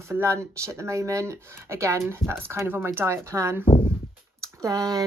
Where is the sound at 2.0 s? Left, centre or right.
Right.